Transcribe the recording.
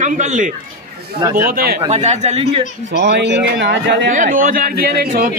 कम कर ले, बहुत है। 50 चलेंगे, 100 आएंगे ना चले। 2000 की है, 100 की।